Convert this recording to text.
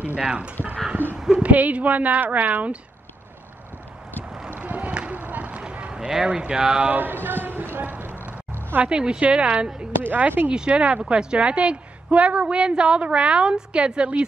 Down. Paige won that round. There we go. I think we should. I think you should have a question. I think whoever wins all the rounds gets at least